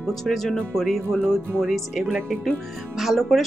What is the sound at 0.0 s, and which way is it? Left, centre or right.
Speech, centre.